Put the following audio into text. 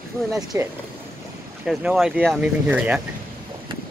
He's a really nice kid. He has no idea I'm even here yet.